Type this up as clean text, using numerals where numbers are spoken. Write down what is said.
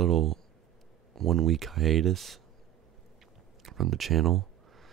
Little 1 week hiatus from the channel.